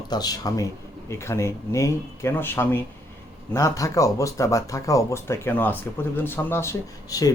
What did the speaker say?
তার স্বামী এখানে নেই, কেন স্বামী না থাকা অবস্থা বা থাকা অবস্থায় কেন আজকে প্রতিবেদন সামনে আসে সে।